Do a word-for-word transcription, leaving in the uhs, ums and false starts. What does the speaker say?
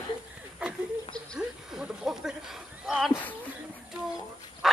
One, two.